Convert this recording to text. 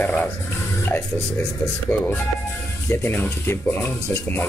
A estos juegos. Ya tiene mucho tiempo, ¿no? O sea, es como